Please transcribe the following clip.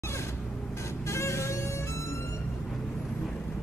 (no speech)